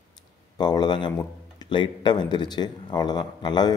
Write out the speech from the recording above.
இப்போ அவ்வளோதாங்க, லைட்டாக வெந்துருச்சு, அவ்வளோதான், நல்லாவே.